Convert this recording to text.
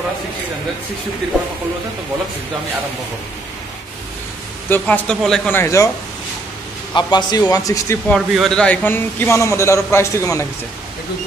600, 650ৰ পৰা সকলো আছে। তো বলক, ভিডিঅ'টো আমি আৰম্ভ কৰোঁ। তো first of all এখন আহি যাওঁ, আপাচি 160 4V হয়। দাদা, এইখন কিমানৰ মডেল আৰু প্ৰাইচটো কিমান ৰাখিছে? এইটো।